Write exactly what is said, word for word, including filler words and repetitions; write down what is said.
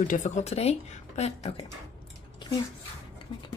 Difficult today, but okay. Come here. Come here, come here.